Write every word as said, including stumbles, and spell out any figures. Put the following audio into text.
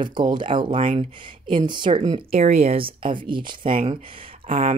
Gold outline in certain areas of each thing. Um,